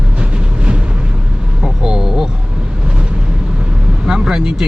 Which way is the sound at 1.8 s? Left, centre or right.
Centre.